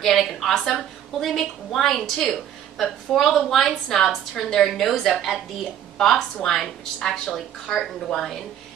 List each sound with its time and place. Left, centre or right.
0.0 s a woman's voice: centre
7.0 s a woman's voice: centre
7.3 s a woman's voice: centre